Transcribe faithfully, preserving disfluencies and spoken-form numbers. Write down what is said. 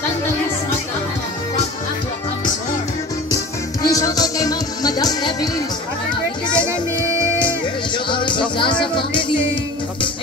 Tantalis Magama from Nabua, CamSur. And shout out kay Ma- Madam Evelyn. Happy birthday, Nami! Shout out to Zaza Family.